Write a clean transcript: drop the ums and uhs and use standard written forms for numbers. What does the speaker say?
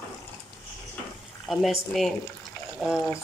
अब मैं इसमें।